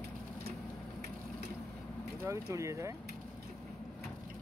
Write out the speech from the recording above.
यो चाहिँ अलिक चुडिएछ है।